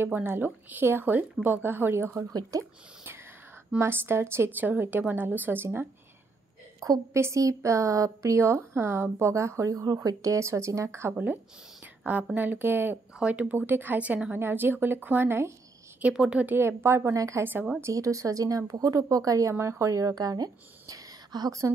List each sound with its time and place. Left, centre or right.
0.0 s a woman's voice: right
2.5 s speech: right
3.8 s a woman's voice: right
4.6 s a woman's voice: right
6.8 s speech: right
12.0 s a woman's voice: right
13.2 s a woman's voice: centre; by 15.5 s right
16.0 s a woman's voice: centre
16.4 s a woman's voice: right
17.4 s a woman's voice: right
17.9 s a woman's voice: right